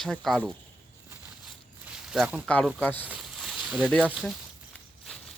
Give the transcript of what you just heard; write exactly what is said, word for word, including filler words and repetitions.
হয় কাড়ু। তো এখন কাড়ুর কাজ রেডি আছে।